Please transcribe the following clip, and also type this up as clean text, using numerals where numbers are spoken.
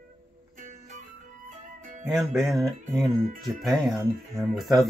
And being in Japan and with other